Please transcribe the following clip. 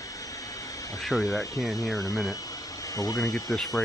I'll show you that can here in a minute. But we're going to get this sprayed.